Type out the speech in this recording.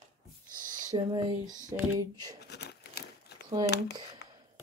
Semi-Sage, Clink.